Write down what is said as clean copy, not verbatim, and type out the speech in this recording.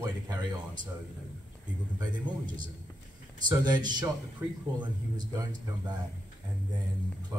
Way to carry on, so people can pay their mortgages. And so they'd shot the prequel, and he was going to come back, and then